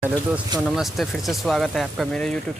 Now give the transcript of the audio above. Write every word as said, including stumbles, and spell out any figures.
Hello दोस्तों, नमस्ते। फिर से स्वागत है आपका मेरे यूट्यूब।